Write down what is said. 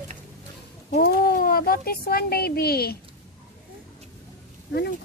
Oh, about this one, baby. Anong